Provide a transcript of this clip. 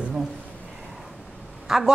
Agora.